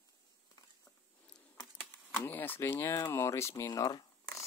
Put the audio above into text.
Ini aslinya Morris Minor.